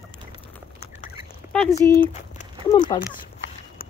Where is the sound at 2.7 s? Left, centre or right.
Left.